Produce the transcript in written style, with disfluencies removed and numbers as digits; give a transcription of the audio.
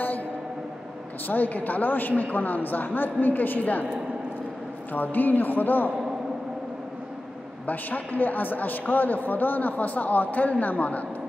کسایی که تلاش می‌کنن، زحمت می‌کشیدن تا دین خدا به شکل از اشکال خدا نخواسته عاطل نماند.